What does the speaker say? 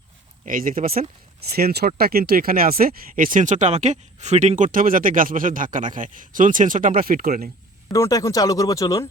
এই দেখতে পাচ্ছেন সেন্সরটা কিন্তু এখানে আছে। এই সেন্সরটা আমাকে ফিটিং করতে হবে যাতে গাছ বাসার ধাক্কা না খায়। চলুন সেন্সরটা আমরা ফিট করে নিই। ড্রোনটা এখন চালু করবো, চলুন।